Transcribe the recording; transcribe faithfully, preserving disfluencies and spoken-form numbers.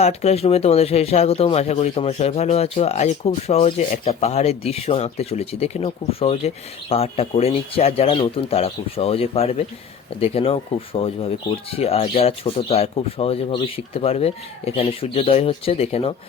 Art ক্লাসরুমে তোমাদের সবাই স্বাগতম। আশা করি তোমরা সবাই ভালো আছো। আজ খুব সহজে একটা পাহাড়ের দৃশ্য আঁকতে চলেছি। দেখে নাও, খুব সহজে পাহাড়টা করে নিচ্ছে। আর যারা নতুন তারা খুব সহজে পারবে। দেখে নাও, খুব সহজভাবে করছি। আর যারা ছোট তারা খুব সহজেভাবে শিখতে পারবে। এখানে সূর্যোদয় হচ্ছে, দেখে নাও।